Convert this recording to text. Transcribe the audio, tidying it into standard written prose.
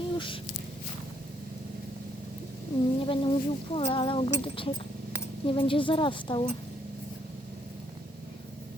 Już nie będę mówił pole, ale ogródeczek nie będzie zarastał.